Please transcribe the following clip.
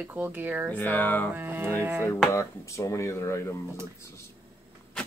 Cool gear. Yeah, so, they rock so many of their items. It's just.